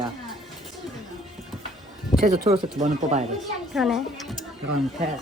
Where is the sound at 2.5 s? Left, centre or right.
Right.